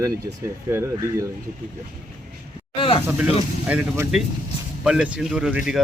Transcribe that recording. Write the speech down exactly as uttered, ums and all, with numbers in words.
చేసిన FIR ready చేయాలని చెప్పి సభ్యులు అయినటువంటి పల్లె సింధూర రెడ్డి గారు.